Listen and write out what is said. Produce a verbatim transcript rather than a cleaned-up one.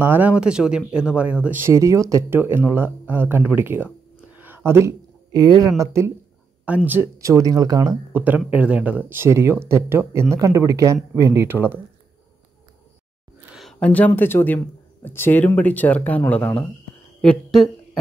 നാലാമത്തെ ചോദ്യം എന്ന് പറയുന്നത് ശരിയോ തെറ്റോ എന്നുള്ള കണ്ടുപിടിക്കുക. അതിൽ ഏഴെണ്ണത്തിൽ അഞ്ച് ചോദ്യങ്ങൾക്കാണ് ഉത്തരം എഴുതേണ്ടത്, ശരിയോ തെറ്റോ എന്ന് കണ്ടുപിടിക്കാൻ വേണ്ടിയിട്ടുള്ളത്. അഞ്ചാമത്തെ ചോദ്യം ചേരുംപടി ചേർക്കാനുള്ളതാണ്. എട്ട്.